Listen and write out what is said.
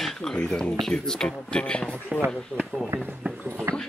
階段に気をつけて。